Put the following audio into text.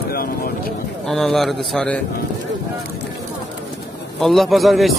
Analarıdır sarı. Allah bazar versin.